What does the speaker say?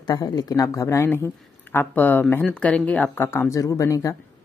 है, लेकिन आप घबराएं नहीं, आप मेहनत करेंगे, आपका काम ज़रूर बनेगा।